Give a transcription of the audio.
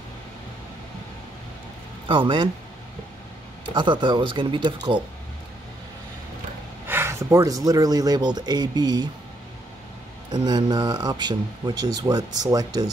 Oh man, I thought that was going to be difficult. The board is literally labeled AB and then option, which is what select is.